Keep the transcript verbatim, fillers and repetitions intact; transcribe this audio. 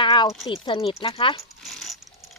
าวติดสนิทนะคะ